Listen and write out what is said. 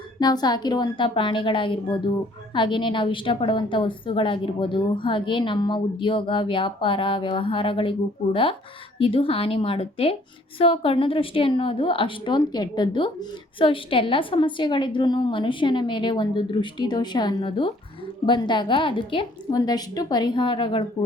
ನಾವು ಸಾಕಿರುವಂಥ ಪ್ರಾಣಿಗಳಾಗಿರ್ಬೋದು, ಹಾಗೆಯೇ ನಾವು ಇಷ್ಟಪಡುವಂಥ ವಸ್ತುಗಳಾಗಿರ್ಬೋದು, ಹಾಗೆ ನಮ್ಮ ಉದ್ಯೋಗ, ವ್ಯಾಪಾರ, ವ್ಯವಹಾರಗಳಿಗೂ ಕೂಡ ಇದು ಹಾನಿ ಮಾಡುತ್ತೆ. ಸೊ ಕಣ್ಣು ದೃಷ್ಟಿ ಅನ್ನೋದು ಅಷ್ಟೊಂದು ಕೆಟ್ಟದ್ದು. ಸೊ ಇಷ್ಟೆಲ್ಲ ಸಮಸ್ಯೆಗಳಿದ್ರೂ ಮನುಷ್ಯನ ಮೇಲೆ ಒಂದು ದೃಷ್ಟಿದೋಷ ಅನ್ನೋದು ಬಂದಾಗ ಅದಕ್ಕೆ ಒಂದಷ್ಟು ಪರಿಹಾರಗಳು ಕೂಡ.